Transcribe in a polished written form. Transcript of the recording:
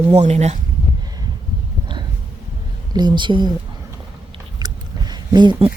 ม่วงๆเนี่ยนะ ลืมชื่อ มี